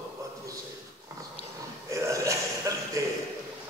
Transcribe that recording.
4 6. Era l'idea.